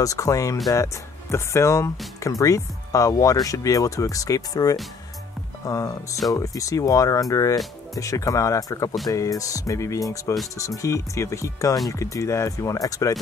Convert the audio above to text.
Does claim that the film can breathe. Water should be able to escape through it. So if you see water under it, it should come out after a couple days, maybe being exposed to some heat. If you have a heat gun, you could do that if you want to expedite the